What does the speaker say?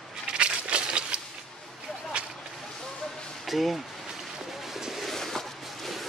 ទេ។